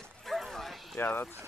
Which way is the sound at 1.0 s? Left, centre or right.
Left.